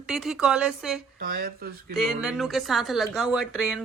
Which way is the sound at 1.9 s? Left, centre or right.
Centre.